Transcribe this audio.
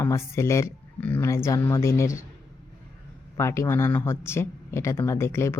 আমার ছেলের মানে জন্মদিনের পার্টি বানানো হচ্ছে, এটা তোমরা দেখলেই।